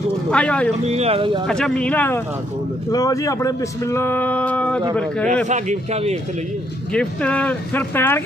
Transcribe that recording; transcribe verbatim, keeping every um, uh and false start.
آئیو آئیو۔ امین آیا یار۔ اچھا، امین آیا۔ لو جی، اپنے بسم اللہ دی برکت۔ کیسا گفٹ آ، ویکھ تے لئیے۔ گفٹ فیر پین۔